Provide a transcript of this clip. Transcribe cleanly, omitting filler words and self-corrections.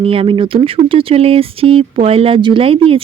নিয়ে আমি নতুন সূর্য চলে এসেছি। 1 জুলাই দিয়েছি।